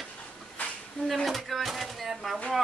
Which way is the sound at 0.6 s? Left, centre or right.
Left.